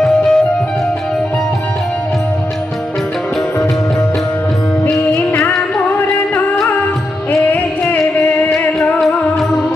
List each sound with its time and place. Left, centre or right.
0.0 s music: centre
7.4 s music: centre
8.5 s music: centre